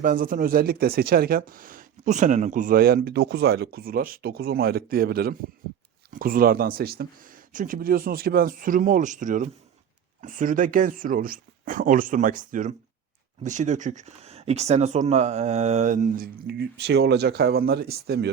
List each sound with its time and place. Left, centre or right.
0.0 s speech: right